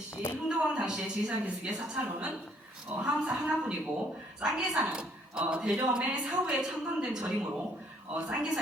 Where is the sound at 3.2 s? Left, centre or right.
Centre.